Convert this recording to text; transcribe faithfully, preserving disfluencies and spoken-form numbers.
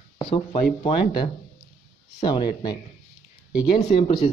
So five point seven eight nine. Again same procedure.